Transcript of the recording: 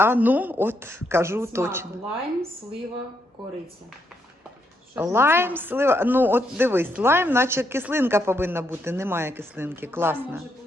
А ну, от кажу Смак точно. Лайм, слива, кориця. Що там смак? Лайм, слива. Ну, от дивись, лайм, наче кислинка повинна бути. Немає кислинки. Класно. Лайм може.